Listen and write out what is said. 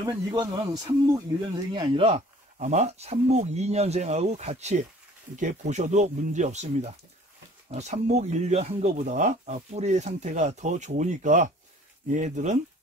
그러면 이거는 삽목 1년생이 아니라 아마 삽목 2년생하고 같이 이렇게 보셔도 문제 없습니다. 삽목 1년 한 거보다 뿌리의 상태가 더 좋으니까 얘들은